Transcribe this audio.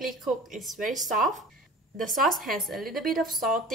Cooked, it's very soft. The sauce has a little bit of salty.